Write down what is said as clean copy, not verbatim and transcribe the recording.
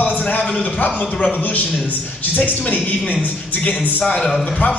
Avenue. The problem with the revolution is she takes too many evenings to get inside of. The problem